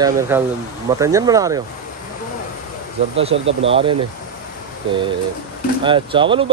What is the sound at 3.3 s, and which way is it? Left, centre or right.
Speech, right.